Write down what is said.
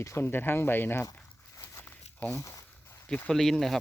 ฉีดพ่นแต่ทางใบนะครับ ของ กิฟฟารีนนะครับ